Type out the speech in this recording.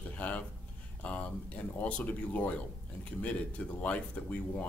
To have, and also to be loyal and committed to the life that we want.